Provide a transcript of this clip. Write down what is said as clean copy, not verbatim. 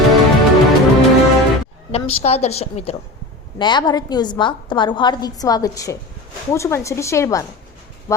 નમસ્કાર દર્શક મિત્રો, નયા ભારત ન્યૂઝમાં તમારું હાર્દિક સ્વાગત છે. હું છું મંસૂરી શેરબાનુ.